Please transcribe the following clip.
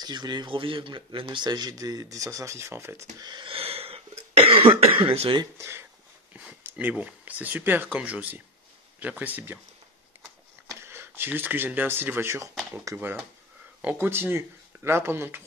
Que je voulais revivre la nostalgie des anciens FIFA en fait. Désolé. Mais bon, c'est super comme jeu aussi. J'apprécie bien. C'est juste que j'aime bien aussi les voitures. Donc voilà. On continue. Là, pendant